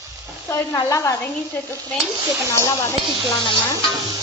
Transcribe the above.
So இது நல்லா வதங்கிட்டு இருக்கு ஃப்ரெண்ட்ஸ். இப்போ நல்லா வதக்கிக்கலாம் நம்ம.